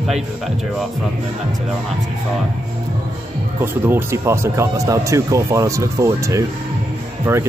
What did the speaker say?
Played with a better duo up front than them, so they're on absolute fire. Of course, with the Waltersey Parson Cup, that's now two quarterfinals to look forward to. Very good.